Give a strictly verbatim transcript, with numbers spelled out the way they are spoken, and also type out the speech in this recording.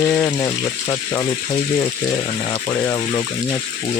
અને વરસાદ ચાલુ થઈ ગયો છે અને આપણે આ વ્લોગ અહીંયા જ પૂરો.